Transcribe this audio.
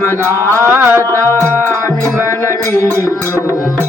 दाता आम्ही बनवितो.